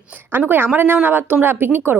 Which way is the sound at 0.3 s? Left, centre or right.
Right.